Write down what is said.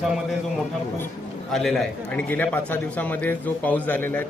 दिवसामध्ये जो मोठा पूर आलेला आहे आणि गेल्या 5-6 दिवसामध्ये जो पाऊस झालेला आहे.